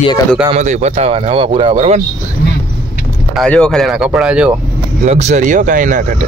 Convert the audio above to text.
એકાદું કામ હતું એ પતાવવાના, હવા પુરાવા, બરોબર. આ જો ખાલી એના કપડા જો, લક્ઝરી હો, કાંઈ ના ઘટે.